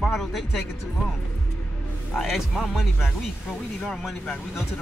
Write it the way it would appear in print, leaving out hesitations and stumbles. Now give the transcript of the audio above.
Bottles, they taking too long. I asked my money back. We need our money back. We go to the